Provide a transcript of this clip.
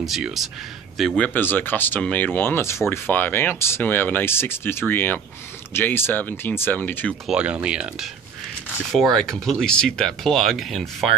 Use. The whip is a custom made one that's 45 amps, and we have a nice 63 amp J1772 plug on the end. Before I completely seat that plug and fire